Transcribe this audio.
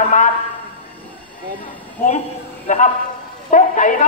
มาด ผมนะครับ ตกใจ๋คร